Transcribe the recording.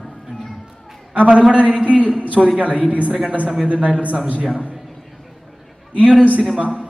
അപ്പൊ അതുകൊണ്ട് തന്നെ എനിക്ക് ചോദിക്കാനുള്ളത്, ഈ ടീസർ കണ്ട സമയത്ത് ഉണ്ടായിട്ടുള്ള സംശയമാണ്, ഈ ഒരു സിനിമ.